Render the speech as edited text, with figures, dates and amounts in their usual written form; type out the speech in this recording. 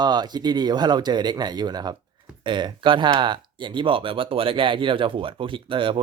คิดดีๆว่าเราเจอ deck ไหนอยู่นะครับ เออ ก็ถ้าอย่างที่บอกแบบว่าตัวแรกๆที่เราจะหวดพวก Trickster พวก